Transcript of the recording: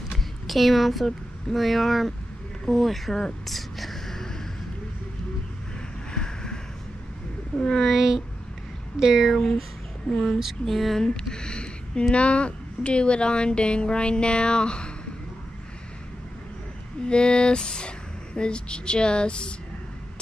Came off of my arm. Oh, it hurts. Right there once again. Not do what I'm doing right now. This is just.